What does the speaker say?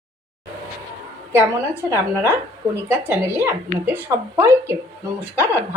কেমন আছেন আপনারা? কণিকা চ্যানেলে আপনাদের সবাইকে নমস্কার আর।